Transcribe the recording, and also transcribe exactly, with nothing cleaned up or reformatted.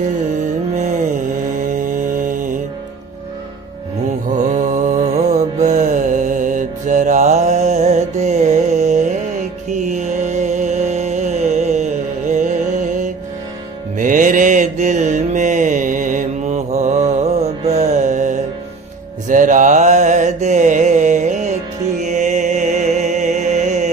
दिल में मोहब्बत ज़रा देखिए, मेरे दिल में मोहब्बत ज़रा देखिए।